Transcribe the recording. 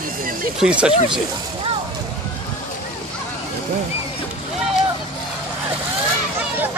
Please touch me, Jay. Okay.